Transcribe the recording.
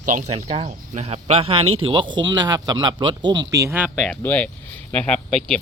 209,000นะครับ ราคานี้ถือว่าคุ้มนะครับสำหรับรถอุ้มปี 58 ด้วยนะครับ ไปเก็บ